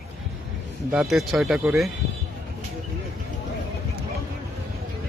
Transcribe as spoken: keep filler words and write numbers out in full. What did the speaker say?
দাঁতের ছয়টা করে।